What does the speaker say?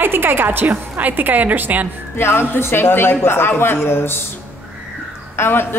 I think I got you. I think I understand. Yeah, I want the same thing, None like with like but I want Adidas. the